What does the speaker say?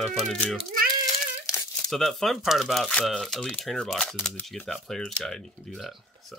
Of fun to do. So that fun part about the Elite Trainer boxes is that you get that player's guide and you can do that. So.